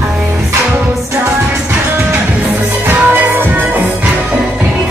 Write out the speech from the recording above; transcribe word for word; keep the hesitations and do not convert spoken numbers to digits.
I am so starstruck. So starstruck. Baby.